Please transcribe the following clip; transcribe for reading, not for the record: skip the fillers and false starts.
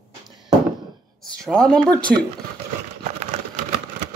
Straw number 2.